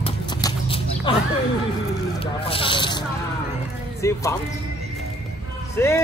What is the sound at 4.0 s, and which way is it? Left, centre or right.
Speech, centre.